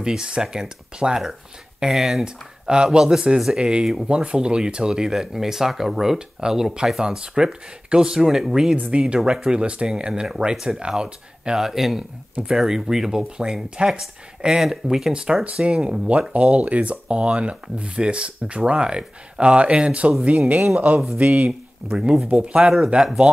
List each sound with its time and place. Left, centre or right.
0.0 s speech: centre
2.2 s speech: centre
4.0 s speech: right
8.7 s speech: right
9.0 s speech: centre
16.3 s a man's voice: right